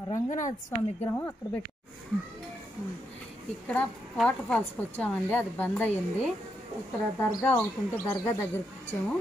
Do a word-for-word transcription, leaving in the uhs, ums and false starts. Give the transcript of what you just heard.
రంగనాథ స్వామి విగ్రహం అక్కడ పెట్టి ఇక్కడ వాటర్ ఫాల్స్కి వచ్చామండి, అది బంద్ అయ్యింది. ఇక్కడ దర్గా ఒకటి ఉంటే దర్గా దగ్గరికి వచ్చాము.